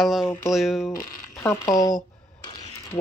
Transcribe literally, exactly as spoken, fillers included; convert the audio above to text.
Yellow, blue, purple,